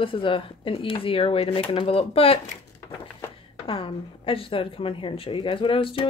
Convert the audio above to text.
This is an easier way to make an envelope, but I just thought I'd come in here and show you guys what I was doing.